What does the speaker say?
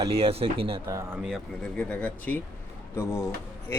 খালি আছে কিনা তা আমি আপনাদেরকে দেখাচ্ছি। তবু।